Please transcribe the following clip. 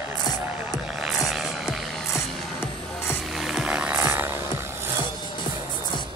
(no speech)